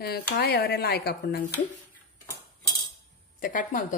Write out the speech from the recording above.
ಕಾಯಿ ಅವರೆಲ್ಲ ಆಯ್ಕಾಪುಂಡು ನಂಗೆ ಕಟ್ ಮಲ್ತ.